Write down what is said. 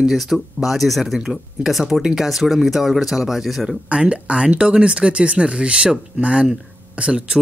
చేస్తూ బాగా చేశారు దీంట్లో. ఇంకా సపోర్టింగ్ కాస్ట్ కూడా మిగతా వాళ్ళు కూడా చాలా బాగా చేశారు. అండ్ యాంటాగనిస్ట్గా చేసిన రిషబ్ మ్యాన్ అసలు.